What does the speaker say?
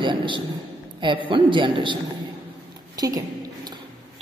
Generation है, F1 generation है, ठीक है।